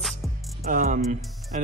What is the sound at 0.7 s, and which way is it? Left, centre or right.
Speech, right.